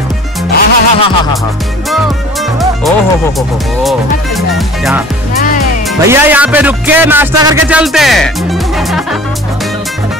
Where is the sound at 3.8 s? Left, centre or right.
Centre.